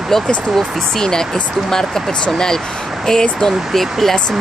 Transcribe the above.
Blog es tu oficina, es tu marca personal, es donde plasmas.